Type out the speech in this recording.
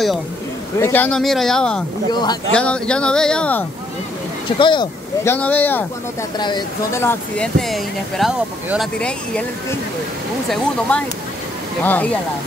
Es que ya no mira, ya va. Ya no ve, ya va. Chicoyo, ya no ve ya. Cuando te atravesó, son de los accidentes inesperados, porque yo la tiré y él un segundo más y le caía la.